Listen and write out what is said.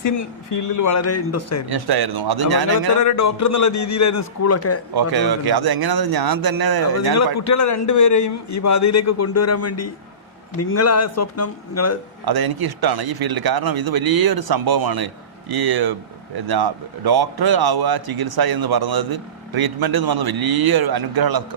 ഫീൽഡിൽ വളരെ ഇൻട്രസ്റ്റ് ആയിരുന്നു. ഇഷ്ടമായിരുന്നു. അത് ഞാൻ എങ്ങനെ ഒരു ഡോക്ടർ എന്നുള്ള രീതിയിലായിരുന്നു സ്കൂളൊക്കെ. ഓക്കെ, അത് എങ്ങനെയാ ഞാൻ തന്നെ നിങ്ങളെ കുട്ടികളെ രണ്ടുപേരെയും ഈ പാതയിലേക്ക് കൊണ്ടുവരാൻ വേണ്ടി നിങ്ങളാ സ്വപ്നം നിങ്ങൾ അത് എനിക്കിഷ്ടമാണ് ഈ ഫീൽഡ്. കാരണം ഇത് വലിയൊരു സംഭവമാണ്. ഈ പിന്നെ ഡോക്ടർ ആവുക, ചികിത്സ എന്ന് പറയുന്നത്, ട്രീറ്റ്മെൻറ്റ് എന്ന് പറയുന്നത് വലിയൊരു അനുഗ്രഹമുള്ള.